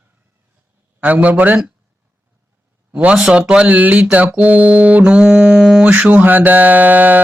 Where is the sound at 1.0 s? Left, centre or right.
Right.